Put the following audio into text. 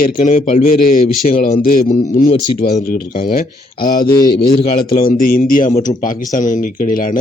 ஏற்கனவே பல்வேறு விஷயங்களை வந்து முன் வச்சுட்டு வந்துட்டு இருக்காங்க. அதாவது எதிர்காலத்தில் வந்து இந்தியா மற்றும் பாகிஸ்தான் இடையிலான.